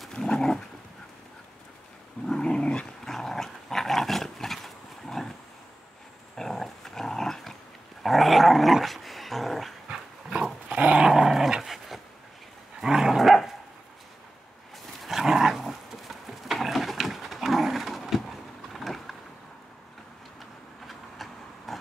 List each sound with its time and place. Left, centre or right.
0.1 s dog: centre
2.2 s dog: centre
3.1 s dog: centre
6.3 s dog: centre
10.3 s dog: right
11.1 s dog: centre
15.0 s dog: centre
20.8 s vehicle: centre